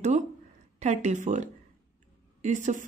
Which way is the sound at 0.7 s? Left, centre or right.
Right.